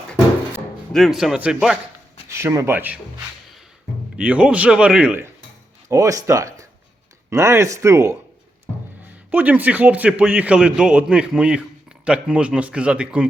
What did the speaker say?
Дивимося на цей бак, що ми бачимо. Його вже варили. Ось так. На СТО. Потім ці хлопці поїхали до одних моїх, так можна сказати,